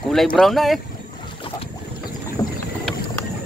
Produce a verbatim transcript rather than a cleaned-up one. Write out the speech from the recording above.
Kulay brown na eh.